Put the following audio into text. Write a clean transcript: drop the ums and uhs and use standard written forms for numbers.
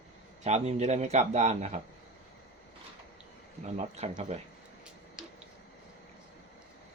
ชาร์ปนี้มันจะได้ไม่กลับด้านนะครับ เอาน็อตขันเข้าไป